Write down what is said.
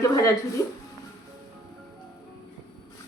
ভাজা ঝুরি।